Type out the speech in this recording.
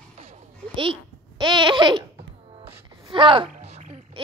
Ei, ei.